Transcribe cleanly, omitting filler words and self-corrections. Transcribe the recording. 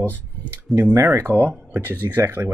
Numerical, which is exactly what